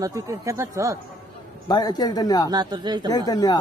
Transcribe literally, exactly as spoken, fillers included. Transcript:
না, তুই খেতে ভাই কে দিতেন না? না, তোর কে দিতেন না।